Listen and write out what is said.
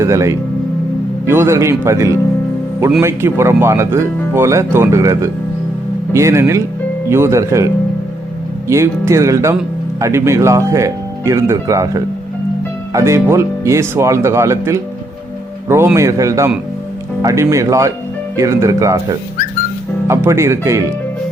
விடுதலை. யூதர்களின் பதில் உண்மைக்கு புறம்பானது போல தோன்றுகிறது. ஏனெனில் யூதர்கள் எகிப்தியர்களிடம் அடிமைகளாக இருந்திருக்கிறார்கள். அதேபோல் இயேசு வாழ்ந்த காலத்தில் ரோமையர்களிடம் அடிமைகளாய் இருந்திருக்கிறார்கள். அப்படி இருக்கையில்